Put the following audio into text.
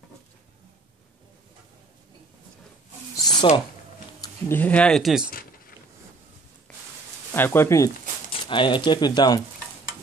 So here it is. I copy it, I keep it down.